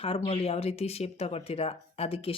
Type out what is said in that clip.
Armhole ಯಾವ ರೀತಿ shape ತಗೊಳ್ತೀರಾ, ಅದಕ್ಕೆ.